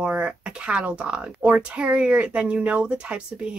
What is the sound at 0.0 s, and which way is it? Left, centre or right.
Speech, centre.